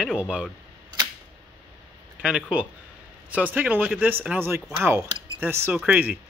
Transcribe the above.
Manual mode. Kind of cool. So I was taking a look at this and I was like, wow, that's so crazy.